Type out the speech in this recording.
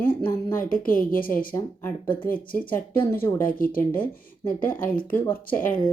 നന്നായിട്ട് കഴുകിയ ശേഷം അടുപ്പത്ത് വെച്ച് ചട്ടി ഒന്ന് ചൂടാക്കിയിട്ടുണ്ട്. എന്നിട്ട് അതിലേക്ക് കുറച്ച് എള്ള്.